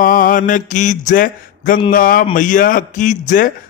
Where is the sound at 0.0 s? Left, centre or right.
Left.